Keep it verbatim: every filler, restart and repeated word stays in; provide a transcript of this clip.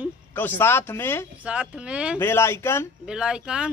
को साथ में साथ में bell icon bell icon.